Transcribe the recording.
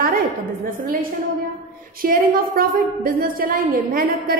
रहे हैं तो बिजनेस रिलेशन हो गया। Sharing of profit, business चलाएंगे, मेहनत करेंगे।